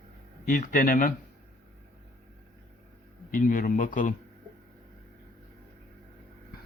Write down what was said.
İlk denemem. Bilmiyorum, bakalım.